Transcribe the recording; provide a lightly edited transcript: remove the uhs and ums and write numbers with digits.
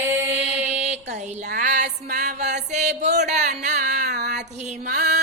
કૈલાસમાં વસે ભોળાનાથ. હિમા.